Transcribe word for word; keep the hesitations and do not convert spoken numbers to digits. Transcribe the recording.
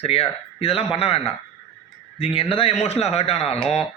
சரியா? இதெல்லாம் பண்ண வேண்டாம். நீங்கள் என்ன தான் எமோஷ்னலாக ஹர்ட் ஆனாலும்.